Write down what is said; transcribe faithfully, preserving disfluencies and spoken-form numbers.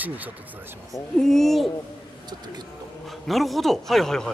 にちょっとずらします。おお、ちょっとギュッと。なるほど。はいはいはい。